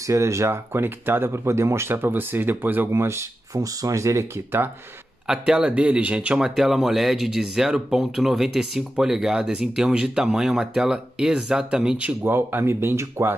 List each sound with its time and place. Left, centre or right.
0.0 s speech: right
5.2 s speech: centre; by 13.3 s right